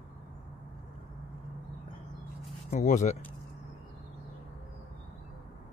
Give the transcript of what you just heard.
What was it?